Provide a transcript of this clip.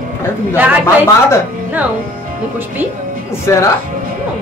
É, tu me dá uma babada. Não. Não cuspi? Será? Não.